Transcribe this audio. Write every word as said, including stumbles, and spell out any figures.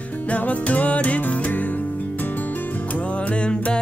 Now I thought it through, crawling back.